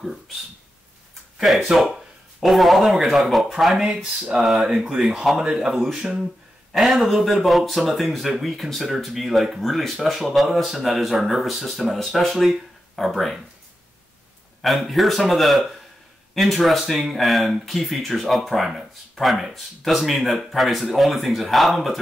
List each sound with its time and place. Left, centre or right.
1.7 s speech: centre
6.7 s speech: centre
14.6 s speech: centre